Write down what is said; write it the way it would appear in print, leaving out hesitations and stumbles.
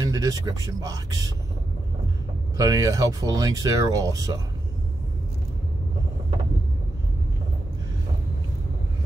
In the description box. Plenty of helpful links there also.